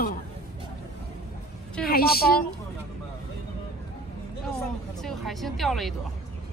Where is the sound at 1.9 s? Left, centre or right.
Left.